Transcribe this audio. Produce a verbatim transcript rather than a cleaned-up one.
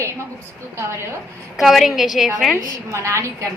ఏమో books cover. Covering చేసే friends. మా నాని.